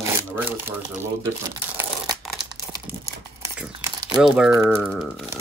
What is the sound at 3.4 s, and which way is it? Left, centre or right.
Crumpling, centre.